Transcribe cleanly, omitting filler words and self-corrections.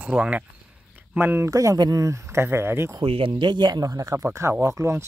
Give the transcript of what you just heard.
รวงเนี่ย มันก็ยังเป็นกระแสที่คุยกันเยอะแยะเนาะนะครับว่าข้าวออกรวง